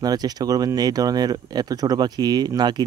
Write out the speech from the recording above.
আপনারা চেষ্টা করবেন এই ধরনের এত ছোট পাখি না কিনে।